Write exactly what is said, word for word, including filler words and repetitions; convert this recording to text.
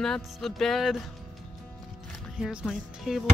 That's the bed. Here's my table.